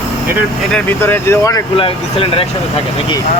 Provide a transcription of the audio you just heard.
এটার ভিতরে যে অনেকগুলা সিলিন্ডার একসাথে থাকে নাকি?